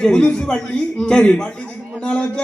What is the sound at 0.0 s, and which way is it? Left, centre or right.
A man's voice, centre.